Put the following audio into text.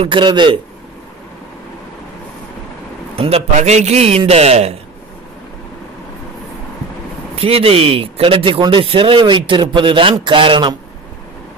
இருக்கிறது. அந்த பகைக்கு இந்த சீதை கடத்தி கொண்டு சிறை வைத்திருப்பதுதான் காரணம்.